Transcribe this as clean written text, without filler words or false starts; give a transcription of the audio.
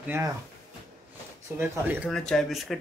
नहीं आया। सुबह खा लिया था मैंने चाय बिस्किट।